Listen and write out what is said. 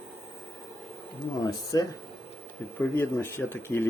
Ну, ось це, відповідно, ще такий.